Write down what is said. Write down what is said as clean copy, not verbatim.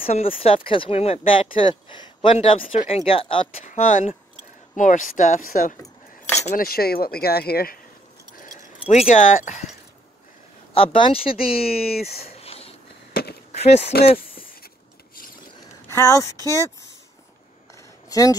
Some of the stuff because we went back to one dumpster and got a ton more stuff. So I'm going to show you what we got here. We got a bunch of these Christmas house kits.